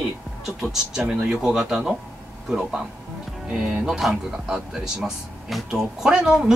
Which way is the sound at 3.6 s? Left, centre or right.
Centre.